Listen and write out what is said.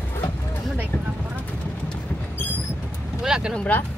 Ano dai ko nang bra? Wala ka ng bra?